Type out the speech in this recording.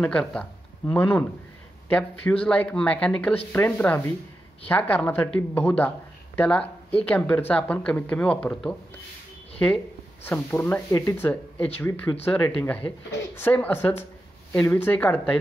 करता, म्हणून त्या फ्यूजला एक मेकॅनिकल स्ट्रेंथ राहावी ह्या कारणासाठी बहुधा त्याला 1 ॲम्पियरचा आपण कमीत कमी वापरतो. हे संपूर्ण ATचं HV फ्यूजचं रेटिंग आहे. सेम असंच LVचंही काढता येईल.